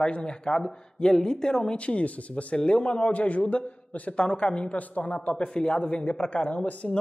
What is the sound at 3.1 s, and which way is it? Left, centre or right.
Speech, left.